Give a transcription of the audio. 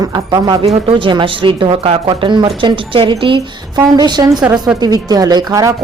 આપવામાં આવ્યો હતો, જેમાં Shri Dholka cotton merchant charity foundation, Saraswati Vidyalaya ખારા.